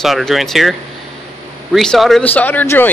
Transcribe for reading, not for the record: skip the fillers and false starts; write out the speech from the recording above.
Solder joints here. Resolder the solder joint.